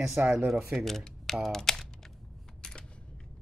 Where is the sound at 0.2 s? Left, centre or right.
Right.